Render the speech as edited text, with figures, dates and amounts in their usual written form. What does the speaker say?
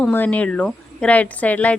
Room തന്നെ ഉള്ളൂ. ഈ റൈറ്റ് സൈഡിലായിട്ട്.